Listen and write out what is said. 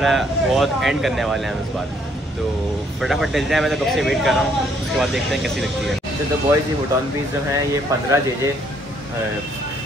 बहुत एंड करने वाले हैं हम इस बार, तो फटाफट चलते हैं। मैं तो कब से वेट कर रहा हूँ, उसके बाद देखते हैं कैसी लगती है। तो बॉयज़ ये वोटॉन पीस जो हैं ये 15 JJ।